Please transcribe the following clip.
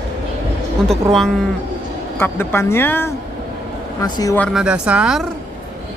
Untuk ruang kap depannya masih warna dasar.